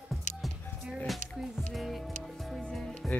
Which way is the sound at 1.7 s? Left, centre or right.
Centre.